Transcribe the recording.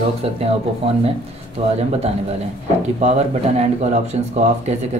रोक सकते हैं ओप्पो फ़ोन में। तो आज हम बताने वाले हैं कि power button and call options को ऑफ कैसे करें।